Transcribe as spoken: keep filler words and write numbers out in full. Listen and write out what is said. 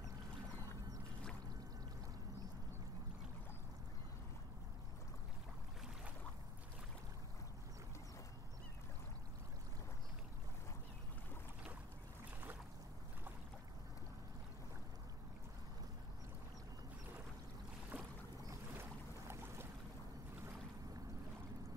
(no speech)